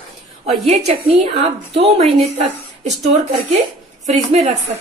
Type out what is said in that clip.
और ये चटनी आप 2 महीने तक स्टोर करके फ्रिज में रख सकते।